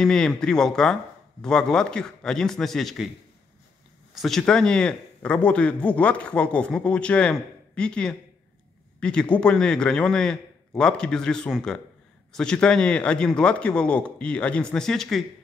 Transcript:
Имеем три валка, два гладких, один с насечкой. В сочетании работы двух гладких валков мы получаем пики, пики купольные, граненые, лапки без рисунка. В сочетании один гладкий валок и один с насечкой.